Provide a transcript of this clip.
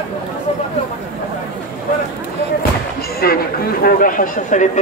一斉に空砲が発射されて。